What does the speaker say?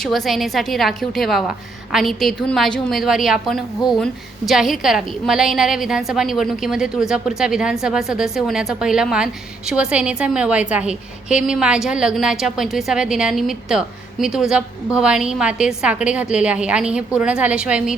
शिवसेनेसाठी राखीव ठेवावा आणि तेथून माझी उमेदवारी आपण होऊन जाहीर करावी. मला येणाऱ्या विधानसभा निवडणुकीमध्ये तुळजापूरचा विधानसभा सदस्य होण्याचा पहिला मान शिवसेनेचा मिळवायचा आहे. हे मी माझ्या लग्नाच्या 25व्या दिनानिमित्त मी तुळजाभवानी मातेस साकडे घातलेले आहे आणि हे पूर्ण झाल्याशिवाय मी.